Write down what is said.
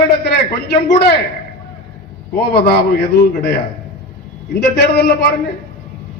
கொஞ்சம் கூட கோபதாபம் எதுவும் கிடையாது. இந்த தேர்தலில் பாருங்க.